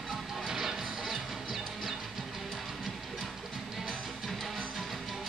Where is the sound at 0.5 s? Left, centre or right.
Centre.